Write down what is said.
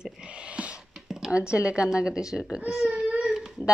আমার ছেলে কান্নাকাটি শুরু করে দিছে।